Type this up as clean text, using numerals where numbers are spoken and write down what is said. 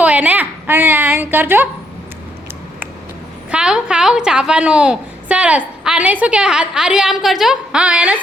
એને અને આમ કરજો. ખાવ ખાવ, ચાવવાનું. સરસ. આને શું કહેવાય? હાથ આર્યું આમ કરજો. હા, એને.